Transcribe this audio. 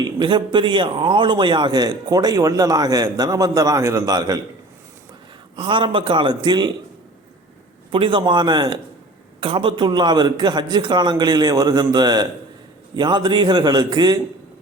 மிகப்பெரிய ஆளுமையாக, கொடை வள்ளலாக, தனவந்தராக இருந்தார்கள். ஆரம்ப காலத்தில் புனிதமான காபத்துல்லாவிற்கு ஹஜ்ஜு காலங்களிலே வருகின்ற யாத்ரீகர்களுக்கு